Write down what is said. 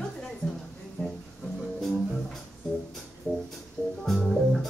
酔ってないですから、全然。